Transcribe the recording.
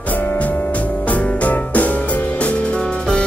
(no speech)